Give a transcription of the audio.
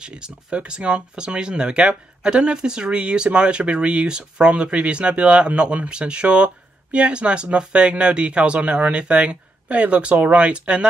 It's not focusing on for some reason. There we go. I don't know if this is reuse. It might actually be reuse from the previous Nebula. I'm not 100% sure. But yeah, it's a nice enough thing. No decals on it or anything. But it looks alright. And